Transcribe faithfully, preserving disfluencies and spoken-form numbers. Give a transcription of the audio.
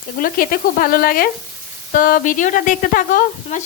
এগুলো খেতে খুব ভালো লাগে। তো ভিডিওটা দেখতে থাকো আমার।